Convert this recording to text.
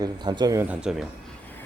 좀 단점이면 단점이야.